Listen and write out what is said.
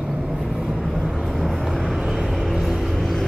(no speech)